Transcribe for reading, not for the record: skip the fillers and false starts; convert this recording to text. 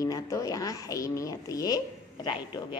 तो यहाँ है ही नहीं है, तो ये राइट हो गया।